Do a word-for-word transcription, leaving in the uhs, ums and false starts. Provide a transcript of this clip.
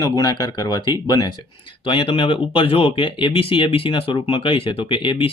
ગુણાકાર કરવાથી બને છે. તો અહીંયા તમે હવે ઉપર જુઓ કે એબીસી એબીસીના સ્વરૂપમાં કઈ છે? તો કે એબીસી.